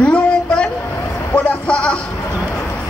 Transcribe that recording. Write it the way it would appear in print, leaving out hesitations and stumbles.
Loben oder verachten.